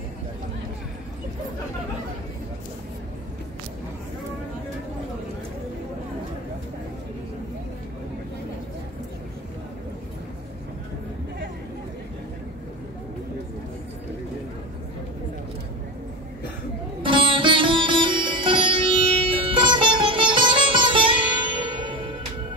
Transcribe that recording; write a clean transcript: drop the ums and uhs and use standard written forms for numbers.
(no speech)